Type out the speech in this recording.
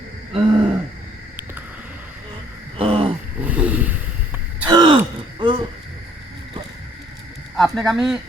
আপনাকে আমি।